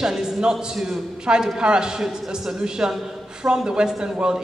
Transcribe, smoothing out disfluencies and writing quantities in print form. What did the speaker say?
Is not to try to parachute a solution from the Western world.